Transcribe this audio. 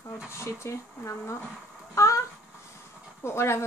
Called shitty, and I'm not. Ah! But whatever.